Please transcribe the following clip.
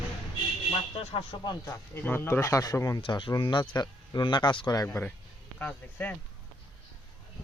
মাত্র 750। এই যে মাত্র 750। রন্না কাজ করে একবারে। কাজ দেখছেন?